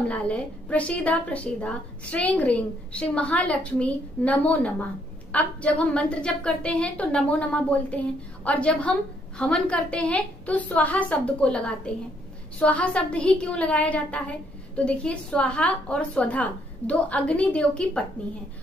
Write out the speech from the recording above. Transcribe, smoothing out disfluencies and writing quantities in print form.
कमलालय प्रसीदा प्रसीदा श्रीं ह्रीं श्री महालक्ष्मी नमो नमः। अब जब हम मंत्र जप करते हैं तो नमो नमः बोलते हैं, और जब हम हवन करते हैं तो स्वाहा शब्द को लगाते हैं। स्वाहा शब्द ही क्यों लगाया जाता है? तो देखिए, स्वाहा और स्वधा दो अग्निदेव की पत्नी है।